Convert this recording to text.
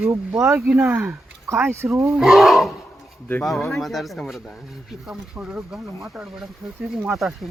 ಬಾಗಿನ ಕಾಯ್ಸ್ರು. ಬಾ, ಹೋಗ್ ಮಾತಾಡ್ಸ್ಕೊಂಬರದ. ಮುಚ್ಕೊಂಡ್ರು ಗಂಡು ಮಾತಾಡ್ಬೇಡ ಅಂತ ಹೇಳ್ತೀವಿ, ಮಾತಾಡ್ಸಿ.